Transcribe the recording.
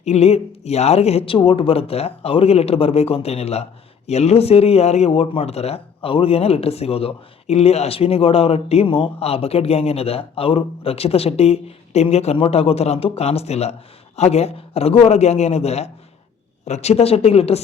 ಇಲ್ಲಿ ಯಾರಿಗೆ ಹೆಚ್ಚು ವೋಟ್ ಬರುತ್ತೆ ಅವರಿಗೆ ಲೆಟ್ರ್ ಬರಬೇಕು ಅಂತೇನಿಲ್ಲ. ಎಲ್ಲರೂ ಸೇರಿ ಯಾರಿಗೆ ವೋಟ್ ಮಾಡ್ತಾರೆ ಅವ್ರಿಗೇನೆ ಲೆಟ್ರ್ ಸಿಗೋದು. ಇಲ್ಲಿ ಅಶ್ವಿನಿ ಗೌಡ ಅವರ ಟೀಮು, ಆ ಬಕೆಟ್ ಗ್ಯಾಂಗ್ ಏನಿದೆ, ಅವರು ರಕ್ಷಿತಾ ಶೆಟ್ಟಿ ಟೀಮ್ಗೆ ಕನ್ವರ್ಟ್ ಆಗೋ ಥರ ಅಂತೂ ಕಾಣಿಸ್ತಿಲ್ಲ. ಹಾಗೆ ರಘು ಅವರ ಗ್ಯಾಂಗ್ ಏನಿದೆ, ರಕ್ಷಿತಾ ಶೆಟ್ಟಿಗೆ ಲೆಟ್ರ್.